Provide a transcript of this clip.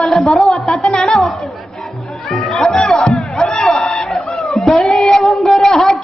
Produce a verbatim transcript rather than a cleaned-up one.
ಬರುವ ಹೊತ್ತಾತ ನಾನ ಹೋಗ್ತೀನಿ. ಬೆಳ್ಳಿಯ ಉಂಗುರ ಹಾಕಿ.